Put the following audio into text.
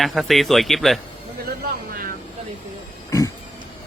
นะคัสซีสวยกิ๊บเลย มันเป็นรถล่องมาก็เลยซื้อ